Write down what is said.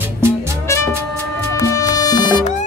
(no speech)